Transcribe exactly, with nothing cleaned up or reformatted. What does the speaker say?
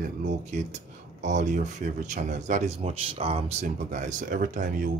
Locate all your favorite channels. That is much um simple, guys. So every time you